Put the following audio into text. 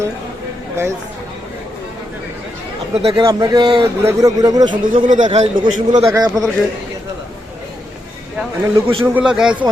Guys. আপনার দেখেন, আপনাকে ঘুরে ঘুরে ঘুরে ঘুরে সৌন্দর্যগুলো দেখাই, লোকেশনগুলো দেখাই আপনাদেরকে। লোকেশনগুলো গাইস।